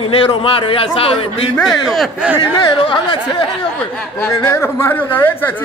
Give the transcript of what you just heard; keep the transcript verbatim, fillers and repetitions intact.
Mi negro Mario, ya sabe. Mi negro, mi negro, habla serio, pues. Con el negro Mario Cabeza.